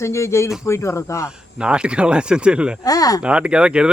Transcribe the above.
செஞ்சு ஜெயிலுக்கு போயிட்டு வர்றதா? நாட்டுக்கு நல்லா செஞ்சு இல்லை, நாட்டுக்கு ஏதாவது கெடுதல்.